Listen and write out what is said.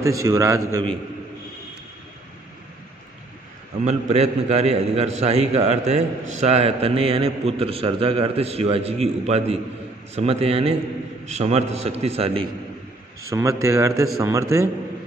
शिवराज कवि। अमल प्रयत्नकारी अधिकार। शाही का अर्थ है शाह है, तने यानी पुत्र, सरजा का अर्थ है शिवाजी की उपाधि, समर्थ यानी समर्थ शक्तिशाली, समर्थ का अर्थ है समर्थ।